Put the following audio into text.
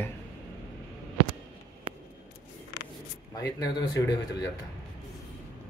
भाई इतने में तो मैं सीढ़े में चल जाता।